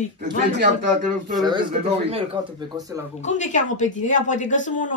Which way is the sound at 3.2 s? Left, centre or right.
Left.